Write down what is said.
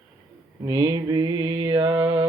নিবিয়া।